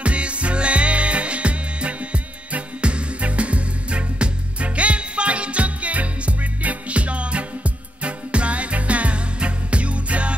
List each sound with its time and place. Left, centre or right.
0.0 s music: right